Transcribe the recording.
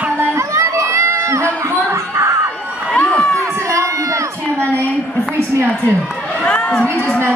You having fun? You know what freaks it out when you guys chant my name? It freaks me out too. Because we just met.